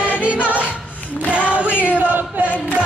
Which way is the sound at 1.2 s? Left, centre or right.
Right.